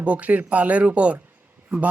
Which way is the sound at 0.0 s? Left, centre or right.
Right.